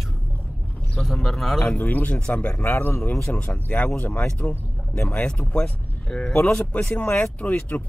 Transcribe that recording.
Con San Bernardo. Anduvimos en San Bernardo, anduvimos en los Santiagos de maestro pues. Pues no se puede decir maestro, de instructor.